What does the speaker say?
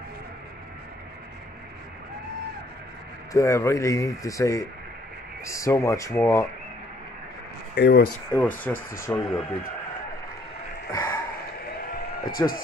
Do I really need to say so much more? It was just to show you a bit. I just